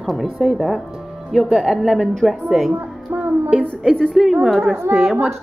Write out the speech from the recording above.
Can't really say that. Yogurt and lemon dressing. It's a Slimming World recipe, and what did